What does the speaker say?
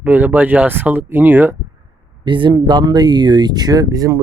Böyle bacağı salıp iniyor. Bizim damda yiyor içiyor. Bizim